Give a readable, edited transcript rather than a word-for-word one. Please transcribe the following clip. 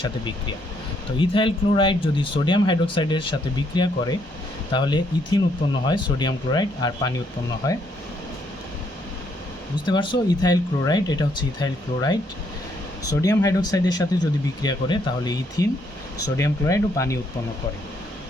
সাথে বিক্রিয়া। তো ইথাইল ক্লোরাইড যদি সোডিয়াম হাইড্রোক্সাইডের সাথে বিক্রিয়া করে তাহলে ইথিন উৎপন্ন হয়, সোডিয়াম ক্লোরাইড আর পানি উৎপন্ন হয়। বুঝতে পারছো? ইথাইল ক্লোরাইড, এটা হচ্ছে ethyl chloride, sodium হাইড্রোক্সাইডের সাথে যদি বিক্রিয়া করে তাহলে ethene, sodium chloride ও পানি উৎপন্ন করে।